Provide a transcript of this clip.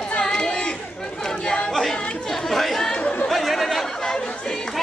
เฮ้ย เฮ้ย เฮ้ยเดี๋ยวเดี๋ยวเดี๋ยว